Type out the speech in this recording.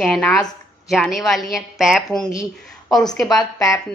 शहनाज जाने वाली हैं, पैप होंगी और उसके बाद पैप।